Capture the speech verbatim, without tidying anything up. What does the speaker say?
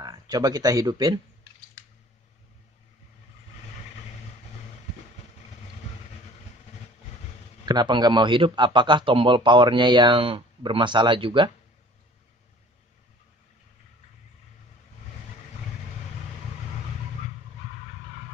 Coba kita hidupin. Kenapa nggak mau hidup? Apakah tombol powernya yang bermasalah juga?